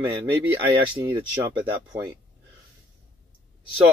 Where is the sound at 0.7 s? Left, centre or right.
Centre.